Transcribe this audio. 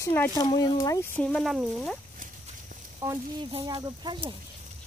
Nós estamos indo lá em cima na mina, onde vem água pra gente.